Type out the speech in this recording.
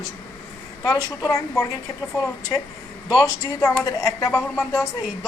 তাহলে সুতরাং বর্গের ক্ষেত্রফল হচ্ছে 10, যেহেতু আমাদের একটা বাহুর মান দেওয়া আছে, এই।